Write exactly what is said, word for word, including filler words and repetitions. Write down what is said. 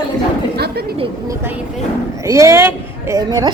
आपका भी देखने का ये पे। ये, ये मेरा.